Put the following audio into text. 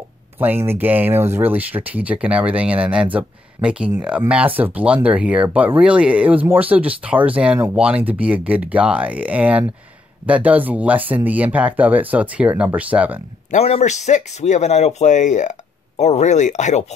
playing the game. It was really strategic and everything, and then ends up making a massive blunder here. But really, it was more so just Tarzan wanting to be a good guy, and that does lessen the impact of it, so it's here at number 7. Now at number 6, we have an idle play, or really idle